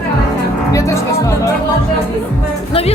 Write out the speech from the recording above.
Я теж не знала. Нові.